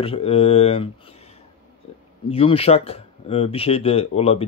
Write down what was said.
Yumuşak bir şey de olabilir.